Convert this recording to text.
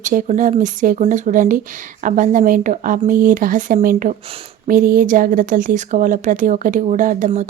చేయకుండా మిస్ చేయకుండా చూడండి. ఆ బంధం ఏంటో, మీ రహస్యం ఏంటో, మీరు ఏ జాగ్రత్తలు తీసుకోవాలో ప్రతి ఒక్కటి కూడా అర్థమవుతుంది.